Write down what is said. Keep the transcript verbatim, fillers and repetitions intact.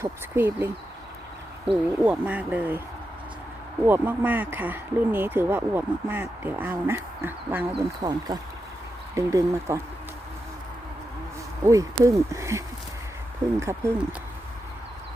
Toppskivling หูอวบมากเลย อวบมากๆค่ะ รุ่นนี้ถือว่าอวบมากๆ เดี๋ยวเอานะ อ่ะ วางไว้บนขอนก่อน ดึงๆมาก่อน อุ้ยผึ้ง ผึ้งค่ะผึ้ง